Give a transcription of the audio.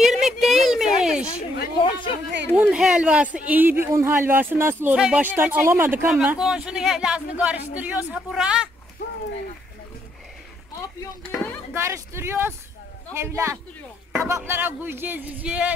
İrmik değilmiş. Un helvası, iyi bir un helvası nasıl olur? Baştan alamadık ama. Komşunun helvasını karıştırıyoruz ha bura. Ne yapıyorsun kız? Karıştırıyoruz. Helva. Tabaklara koyacağız, yiyeceğiz.